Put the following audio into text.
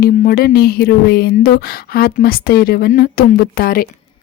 ನಿಮ್ಮೊಡನೆ ಇರುವೆ ಎಂದು ಆತ್ಮಸ್ಥೈರ್ಯವನ್ನು ತುಂಬುತ್ತಾರೆ.